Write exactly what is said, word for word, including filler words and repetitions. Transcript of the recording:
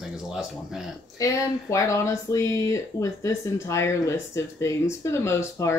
Thing as the last one. Eh. And quite honestly, with this entire list of things, for the most part,